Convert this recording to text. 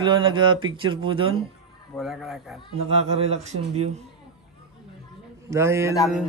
Nag-picture po doon. Bulaklakan. Nakaka-relax yung view. Dahil